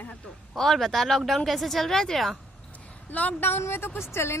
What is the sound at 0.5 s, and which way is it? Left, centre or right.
Speech, centre.